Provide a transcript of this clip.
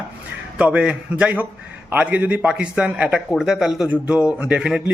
তবে যাই হোক, আজকে যদি পাকিস্তান অ্যাটাক করে দেয় তাহলে তো যুদ্ধ ডেফিনেটলি।